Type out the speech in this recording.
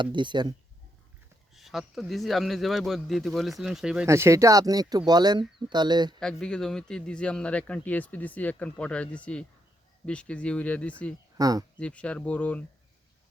দিছেন? সার তো দিছি, আপনি যেভাবে দিতে বলেছিলেন সেইভাবে। হ্যাঁ, সেটা আপনি একটু বলেন তাহলে। এক বিঘে জমিতে দিছি আপনার একখান টিএসপি দিছি, একখান পটাশ দিছি, 20 কেজি ইউরিয়া দিছি, হ্যাঁ, জিপসার, বোরন।